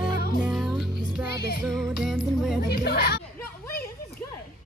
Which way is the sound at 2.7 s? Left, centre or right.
Left.